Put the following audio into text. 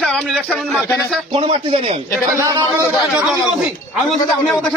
আপনি দেখছেন উনি মারতে গেছে? কোনো মারতে জানি আমি। আমি বলছি যে আপনি আমাদের।